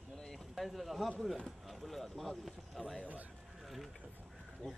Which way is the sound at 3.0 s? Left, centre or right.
Right.